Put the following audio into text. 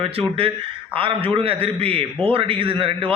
வச்சு விட்டு ஆரம்பிச்சு விடுங்க. திருப்பி போர் அடிக்குது இந்த 2.